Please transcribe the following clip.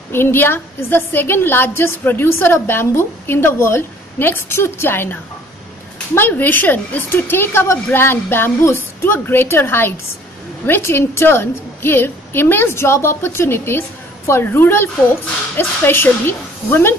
India is the second largest producer of bamboo in the world next to China. My vision is to take our brand Bamboos to a greater heights, which in turn give immense job opportunities for rural folks, especially women.